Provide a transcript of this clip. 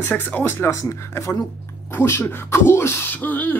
Sex auslassen. Einfach nur kuscheln, kuscheln.